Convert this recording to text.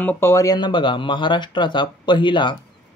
पवार यांना बघा महाराष्ट्राचा पहिला